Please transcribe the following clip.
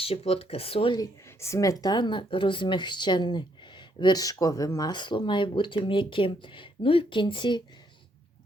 Щепотка солі, сметана, розмягчене вершкове масло має бути м'яким. Ну і в кінці.